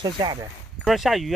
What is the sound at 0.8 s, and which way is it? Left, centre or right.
Speech, centre.